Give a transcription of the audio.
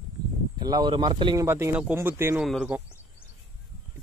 எல்லா ஒரு மரத்துலையும் பார்த்தீங்கன்னா கொம்பு தேன் ஒன்று இருக்கும்.